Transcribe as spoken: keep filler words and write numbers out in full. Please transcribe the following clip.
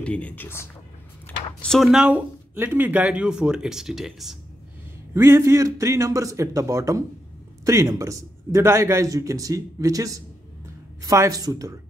eighteen inches. So now let me guide you for its details. We have here three numbers at the bottom, three numbers. The die, guys, you can see, which is five suitor.